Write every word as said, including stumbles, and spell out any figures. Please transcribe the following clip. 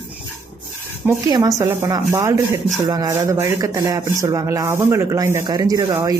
முக்கியமாக சொல்லப்போனால் பால்டு ஹெட்னு சொல்லுவாங்க, அதாவது வழுக்கத்தலை அப்படின்னு சொல்லுவாங்கல்ல, அவங்களுக்குலாம் இந்த கருஞ்சீரக ஆயில்.